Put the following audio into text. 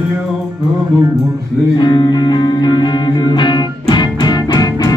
Your number one slave.